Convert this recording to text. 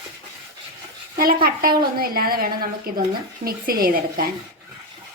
നല്ല കട്ടകളൊന്നും ഇല്ലാതെ വേണം നമുക്കിതൊന്ന് മിക്സ് ചെയ്തെടുക്കാൻ.